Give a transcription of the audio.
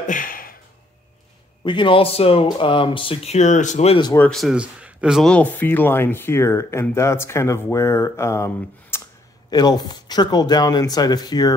We can also secure, so the way this works is there's a little feed line here, and that's kind of where it'll trickle down inside of here.